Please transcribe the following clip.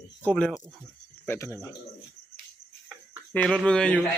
ครบแล้วโอ้โหแปะตรงไหนวะ นี่รถมึงไงอยู่